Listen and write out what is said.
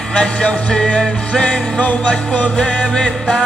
Naixeu si en sent, no ho vaig poder evitar.